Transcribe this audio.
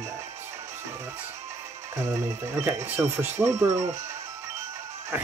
Battles. So that's kind of the main thing. Okay, so for Slowbro, I